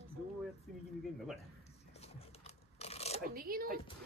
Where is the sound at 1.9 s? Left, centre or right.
Centre.